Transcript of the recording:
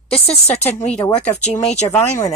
This is certainly the work of three major violinists.